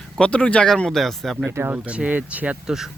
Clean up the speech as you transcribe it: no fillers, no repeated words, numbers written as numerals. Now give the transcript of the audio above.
কতটুকু জায়গার মধ্যে আছে আপনি একটু এটা বলতেন? হচ্ছে 76।